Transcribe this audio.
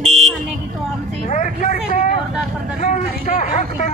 नहीं मानेगी तो हमसे इससे भी जोरदार प्रदर्शन करेंगे, क्योंकि।